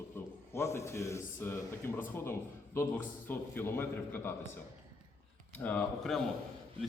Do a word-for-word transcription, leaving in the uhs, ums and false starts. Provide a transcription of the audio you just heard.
Тобто хватить з таким розходом до двохсот кілометрів кататися. Е, Окремо.